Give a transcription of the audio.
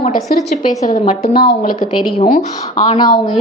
அவங்கள்ட்ட சிரித்து பேசுகிறது மட்டும்தான் அவங்களுக்கு தெரியும். ஆனால் அவங்க.